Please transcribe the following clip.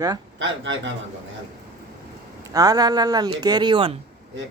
કાંઈ કાંઈ કાંઈ વાંધો નહીં, હાલ. હાલ હાલ હાલ હાલ, કેરી ઓન. એક.